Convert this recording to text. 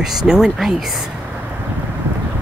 Snow and ice.